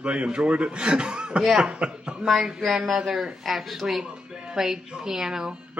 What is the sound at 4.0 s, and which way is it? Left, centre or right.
A woman's voice, centre.